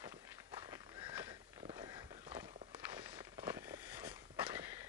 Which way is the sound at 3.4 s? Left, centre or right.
Centre.